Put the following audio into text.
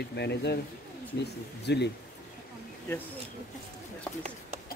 Manager Miss Julie. Yes. Yes, please.